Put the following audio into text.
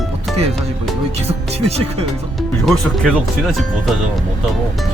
어떻게 사실 거예요? 여기 계속 지내실 거예요, 여기서? 여기서 계속 지내지 못하잖아, 못하고.